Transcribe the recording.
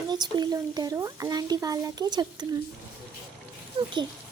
Non veg ప్రియులు ఉంటారో అలాంటి వాళ్ళకే చెప్తున్నాను. ఓకే.